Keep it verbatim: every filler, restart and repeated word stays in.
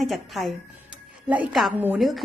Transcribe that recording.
จากไทย และอีกากหมูนี่ก็คือ